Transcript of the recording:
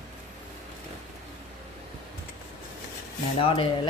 Này đó để.